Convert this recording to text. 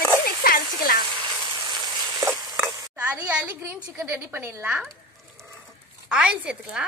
வச்சு நெக்ஸ்ட் அரைச்சிக்கலாம். Hariyali green chicken ready பண்ணிடலாம். ஆயில் சேர்த்துக்கலாம்.